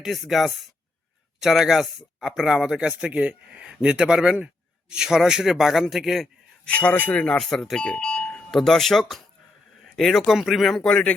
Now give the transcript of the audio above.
গাছ, চারা গাছ আপনারা আমাদের কাছ থেকে নিতে পারবেন সরাসরি বাগান থেকে, সরাসরি নার্সারি থেকে। তো দর্শক, এরকম প্রিমিয়াম কোয়ালিটি।